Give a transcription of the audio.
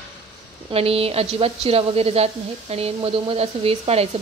आणि अजिबात चिरा वगैरे जात नाहीत. आणि मधोमध असं वेस पाडायचं.